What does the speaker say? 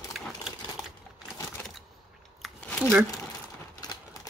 Okay.